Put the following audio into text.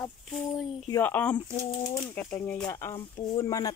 Ampun. Ya ampun, katanya ya ampun. Mana